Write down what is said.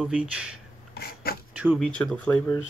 Two of each of the flavors.